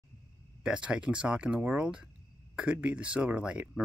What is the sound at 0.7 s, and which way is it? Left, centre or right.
Speech, centre.